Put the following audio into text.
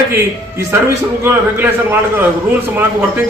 ఈ service regulation వాళ్ళకి rules మాకు.